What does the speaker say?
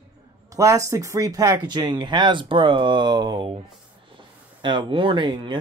Plastic-free packaging, Hasbro. A warning.